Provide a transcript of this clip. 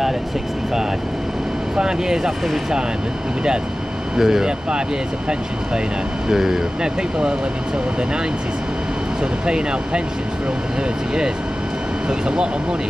At 65. 5 years after retirement, they were dead. So they had 5 years of pensions paying out. Now people are living till the 90s, so they're paying out pensions for over 30 years. So it's a lot of money.